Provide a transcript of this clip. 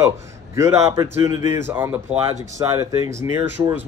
Good opportunities on the pelagic side of things. Near shore as